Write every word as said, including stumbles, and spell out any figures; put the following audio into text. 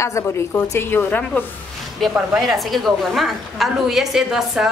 आजभोलिको चाहिँ यो राम्रो व्यापार भइरहेछ कि गाउँघरमा। आलु एक सय दस छ।